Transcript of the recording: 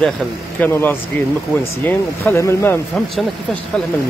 داخل كانوا لاصقين مكونسيين، دخلهم الماء، ما فهمتش أنا كيفاش دخلهم الماء.